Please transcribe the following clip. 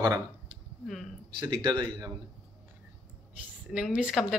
एसे दिगदार जायो थारमाने। नों मिस खालामदों।